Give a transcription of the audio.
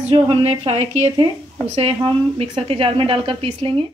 जो हमने फ्राई किए थे उसे हम मिक्सर के जार में डालकर पीस लेंगे।